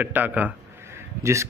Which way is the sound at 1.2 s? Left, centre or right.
Right.